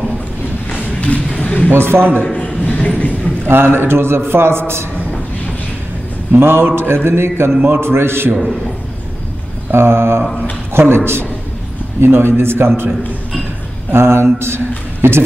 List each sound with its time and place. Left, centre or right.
1.4 s a sound: left
1.7 s a man's voice: right
2.4 s a sound: left
3.4 s a man's voice: right
6.3 s a man's voice: right
9.7 s a man's voice: right
12.0 s a man's voice: right
13.9 s mantra: right
15.0 s speech: right